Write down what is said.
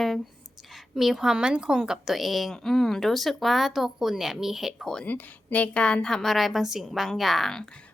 มีความมั่นคงกับตัวเองรู้สึกว่าตัวคุณเนี่ยมีเหตุผลในการทำอะไรบางสิ่งบางอย่าง